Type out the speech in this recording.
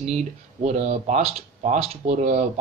NEET ஒரு past போகிற.